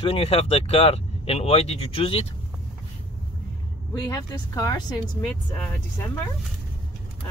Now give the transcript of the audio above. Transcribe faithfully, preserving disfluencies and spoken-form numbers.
When you have the car and why did you choose it? We have this car since mid-December.